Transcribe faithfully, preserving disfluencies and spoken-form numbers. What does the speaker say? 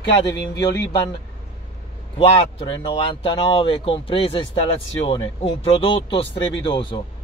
Cercatevi invio Liban quattro e novantanove compresa installazione, un prodotto strepitoso.